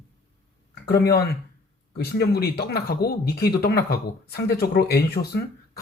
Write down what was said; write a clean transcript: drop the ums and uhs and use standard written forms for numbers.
그러면 그 10년물이 떡락하고 니케이도 떡락하고 상대적으로 엔숏은